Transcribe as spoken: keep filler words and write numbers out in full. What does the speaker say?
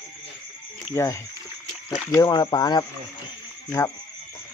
ใหญ่ ครับเยอะมากนะปลานะครับ นะครับ